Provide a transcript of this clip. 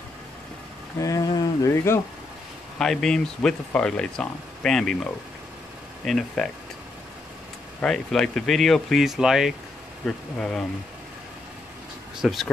And there you go. High beams with the fog lights on. Bambi mode in effect. All right, if you like the video, please like, subscribe.